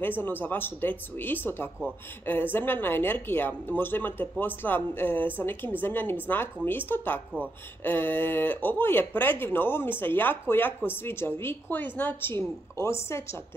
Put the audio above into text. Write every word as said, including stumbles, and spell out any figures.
Vezano za vašu decu, isto tako, e, zemljana energija, možda imate posla e, sa nekim zemljanim znakom, isto tako. E, ovo je predivno, ovo mi se jako, jako sviđa. Vi koji, znači, osjećate.